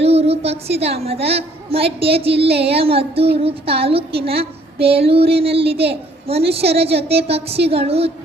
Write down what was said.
ಬೇಲೂರು ಪಕ್ಷಿಧಾಮದ ಮಂಡ್ಯ ಜಿಲ್ಲೆಯ ಮದ್ದೂರು ತಾಲೂಕಿನ ಬೇಲೂರಿನಲ್ಲಿದೆ. ಮನುಷ್ಯರ ಜೊತೆ ಪಕ್ಷಿಗಳು.